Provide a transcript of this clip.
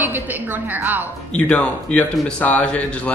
You get the ingrown hair out. You don't. You have to massage it and just let